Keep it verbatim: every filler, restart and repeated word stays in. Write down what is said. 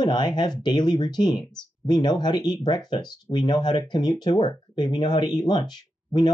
And I have daily routines. We know how to eat breakfast. We know how to commute to work. We know how to eat lunch. We know